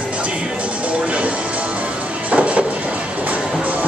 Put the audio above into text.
Deal or no.